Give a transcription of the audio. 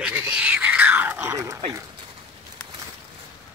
There you go.